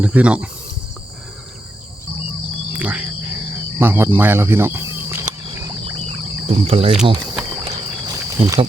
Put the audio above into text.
พี่น้อง มาฮอดไม้แล้วพี่น้อง ตุ่มปลาไหลเฮา นี่ครับ